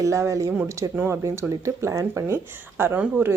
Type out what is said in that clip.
எல்லா வேலையும் முடிச்சிடணும் அப்படின்னு சொல்லிட்டு பிளான் பண்ணி அரௌண்ட் ஒரு